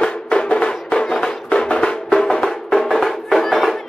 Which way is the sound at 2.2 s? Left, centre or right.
Centre.